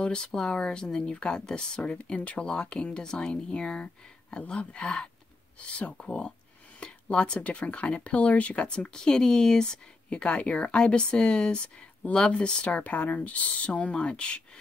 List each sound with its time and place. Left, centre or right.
0.0 s speech: centre